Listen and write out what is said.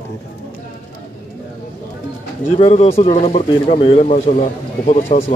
जी प्यारे दोस्तों, जोड़ा नंबर 3 का मेल है माशाल्लाह, बहुत अच्छा।